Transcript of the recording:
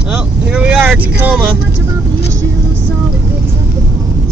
Well, here we are at Tacoma.